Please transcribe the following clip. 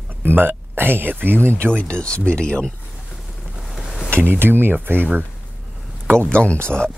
But hey, if you enjoyed this video, can you do me a favor? Go thumbs up.